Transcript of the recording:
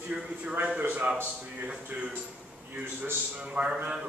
If you write those apps, do you have to use this environment?